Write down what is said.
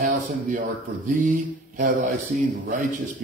House into the ark, for thee have I seen righteous.